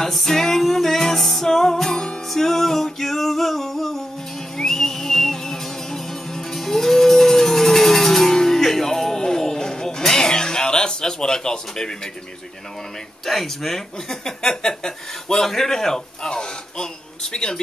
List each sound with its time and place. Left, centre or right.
0.0 s music: centre
13.2 s speech: centre
16.3 s a sound: centre